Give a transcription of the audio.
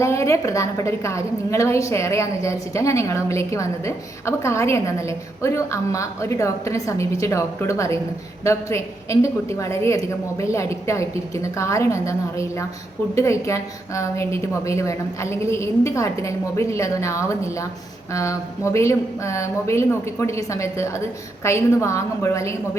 വളരെ പ്രധാനപ്പെട്ട ഒരു കാര്യം നിങ്ങളുമായി ഷെയർ ചെയ്യാമെന്ന് വിചാരിച്ചിട്ടാണ് ഞാൻ നിങ്ങളുടെ മുമ്പിലേക്ക് വന്നത്. അപ്പോൾ കാര്യം എന്താണെന്നല്ലേ, ഒരു അമ്മ ഒരു ഡോക്ടറിനെ സമീപിച്ച് ഡോക്ടറോട് പറയുന്നു, ഡോക്ടറെ, എൻ്റെ കുട്ടി വളരെയധികം മൊബൈലിൽ അഡിക്റ്റ് ആയിട്ടിരിക്കുന്നു. കാരണം എന്താണെന്ന് അറിയില്ല. ഫുഡ് കഴിക്കാൻ വേണ്ടിയിട്ട് മൊബൈൽ വേണം, അല്ലെങ്കിൽ എന്ത് കാര്യത്തിനായാലും മൊബൈലില്ലാതെ അവനാവുന്നില്ല. മൊബൈൽ നോക്കിക്കൊണ്ടിരിക്കുന്ന സമയത്ത് അത് കയ്യിൽ നിന്ന് വാങ്ങുമ്പോഴോ അല്ലെങ്കിൽ മൊബൈൽ